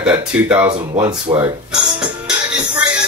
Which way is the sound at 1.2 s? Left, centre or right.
Right.